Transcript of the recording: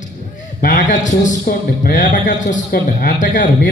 బాగా చూసుకోండి, ప్రేమగా చూసుకోండి. అడ్డగారు.